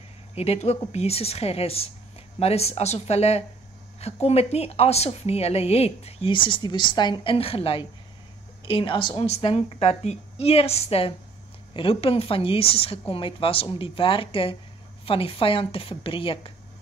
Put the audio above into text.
Het dit ook op Jesus gerus. Maar dis asof hulle gekom het, nie asof nie, hulle het Jesus die woestyn ingelei. En as ons dink dat die eerste roeping van Jesus gekom het, was om die werke van die vyand te verbreek.